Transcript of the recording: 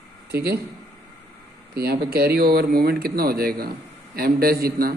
ठीक है, तो यहाँ पे carry over moment कितना हो जाएगा, एम डैश जितना।